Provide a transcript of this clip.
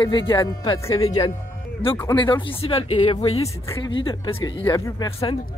Vegan, pas très vegan. Donc on est dans le festival et vous voyez, c'est très vide parce qu'il n'y a plus personne.